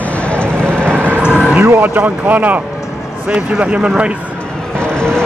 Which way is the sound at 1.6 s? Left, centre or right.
Right.